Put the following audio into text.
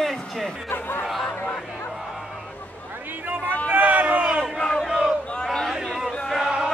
Marino Mannaro!